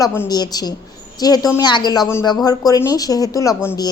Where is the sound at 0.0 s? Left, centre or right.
Centre.